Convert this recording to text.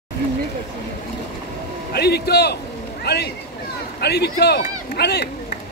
Allez Victor! Allez! Allez Victor! Allez!